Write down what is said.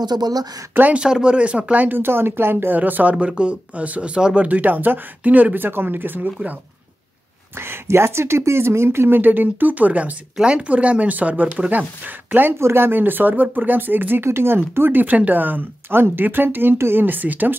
आउँछ बल्ल। Client server हो, यसमा क्लाइन्ट हुन्छ अनि क्लाइन्ट र सर्भरको सर्भर दुईटा हुन्छ, तिनीहरू बिचमा कम्युनिकेसनको कुरा हो। HTTP is implemented in two programs, client program and server program. Client program and server programs executing on different end-to-end systems.